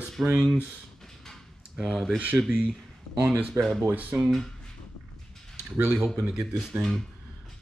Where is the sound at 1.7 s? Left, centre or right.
Centre.